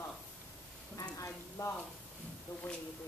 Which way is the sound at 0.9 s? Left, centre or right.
Left.